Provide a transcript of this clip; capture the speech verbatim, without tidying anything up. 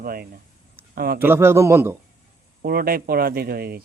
পারি না। আমাকে চলাফেরা একদম বন্ধ, পুরোটাই পরাধীন হয়ে গেছে।